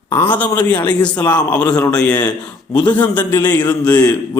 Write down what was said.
ஆதம் நபி அலைஹிஸ்ஸலாம் அவர்களுடைய முதுகந்தண்டிலே இருந்து